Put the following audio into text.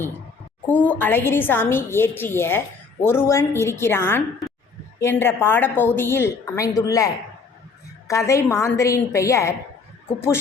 கு. அழகிரிசாமி இயற்றிய ஒருவன் இருக்கிறான் என்ற பாடப்பகுதியில் அமைந்துள்ள கதை மாந்தரின் பெயர்.